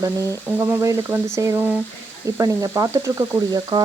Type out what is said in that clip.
உடனே உங்கள் மொபைலுக்கு வந்து சேரும். இப்போ நீங்கள் பார்த்துட்ருக்கக்கூடிய கார்.